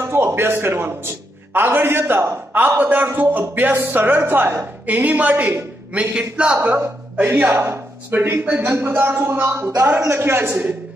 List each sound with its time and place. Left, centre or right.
0.1 s a man's voice: right
4.8 s a man's voice: right
7.5 s a man's voice: right
8.9 s a man's voice: right